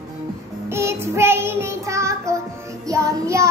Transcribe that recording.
It's raining tacos, yum, yum.